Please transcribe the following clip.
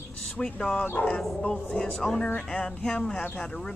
Sweet dog, and both his owner and him have had a really